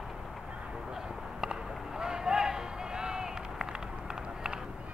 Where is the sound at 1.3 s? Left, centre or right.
Centre.